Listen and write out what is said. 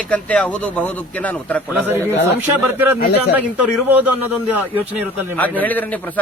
ಹೌದು ಬಹುದಕ್ಕೆ ನಾನು ಉತ್ತರ ಕೊಡಲ್ಲ. ಸರ್, ಈಗ ಸಂಶಯ ಬರ್ತಿರೋದು ನಿಜ ಅಂದಾಗ ಇಂಥವ್ರು ಇರಬಹುದು ಅನ್ನೋದೊಂದು ಯೋಚನೆ ಇರುತ್ತಲ್ಲ ನಿಮ್ಮ ಅದನ್ನ ಹೇಳಿದ್ರೆ ನೀವು ಪ್ರಸಾರ.